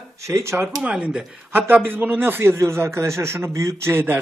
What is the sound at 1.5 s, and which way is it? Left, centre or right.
A man's voice, right.